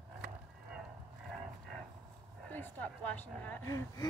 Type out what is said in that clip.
Please stop flashing that.